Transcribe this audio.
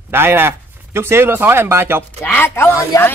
Đây nè, chút xíu nữa thối anh 30. Dạ, cảm ơn.